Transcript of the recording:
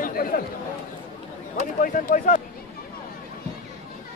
Money, poison, poison.